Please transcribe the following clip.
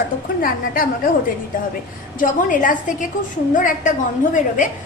ততক্ষণ রান্নাটা আমাকে হতে দিতে হবে। যখন এলাচ থেকে খুব সুন্দর একটা গন্ধ বেরোবে,